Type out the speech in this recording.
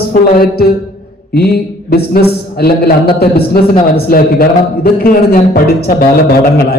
ആയിട്ട് ഈ ബിസിനസ് അല്ലെങ്കിൽ അന്നത്തെ ബിസിനസ്സിനെ മനസ്സിലാക്കി. കാരണം ഇതൊക്കെയാണ് ഞാൻ പഠിച്ച ബാലപാഠങ്ങൾ.